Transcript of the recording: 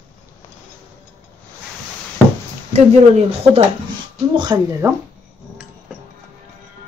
كنديروا ليه الخضر المخلله.